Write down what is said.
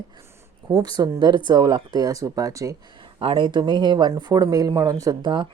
खूप सुंदर चव लागते या सूपाची आणि तुम्ही हे one food meal म्हणून सुद्धा.